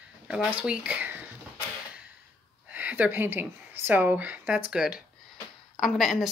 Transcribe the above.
Or last week. They're painting, so that's good. I'm going to end this.